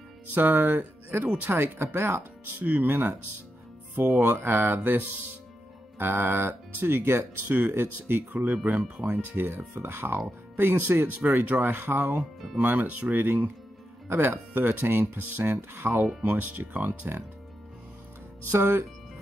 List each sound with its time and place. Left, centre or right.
0.3 s speech: right
1.5 s speech: right
1.9 s speech: right
8.3 s speech: right
8.7 s speech: centre
9.3 s speech: right
12.2 s speech: centre
12.5 s speech: right
16.2 s speech: right
18.5 s speech: right